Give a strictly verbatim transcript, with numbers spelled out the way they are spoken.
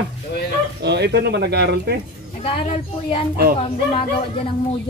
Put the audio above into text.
Oh, ito naman nag-aaral te. Nag-aaral po yan. Ako ang gumagawa dyan ng module.